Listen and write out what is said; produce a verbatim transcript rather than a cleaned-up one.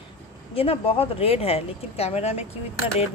ये ना बहुत रेड है, लेकिन कैमरा में क्यों इतना रेड।